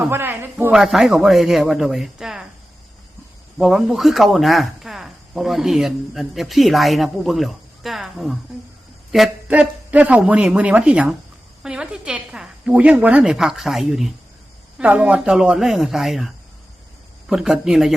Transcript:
บ่ได้เลย ปู่ว่าสายเขาบ่ได้แท้วันต่อไป จ้า บ่ว่ามันบ่คือเก่านะ ค่ะ เพราะว่านี่อันเอฟซีหลายนะ ปู่เบิ่งแล้ว จ้า เออ แต่เท่ามื้อนี้ มื้อนี้วันที่หยัง วันนี้วันที่ 7 ค่ะ ปู่ยังบ่ทันได้พักสายอยู่นี่ ตลอด ตลอดเลยสายน่ะ เพิ่นก็นี่แหละ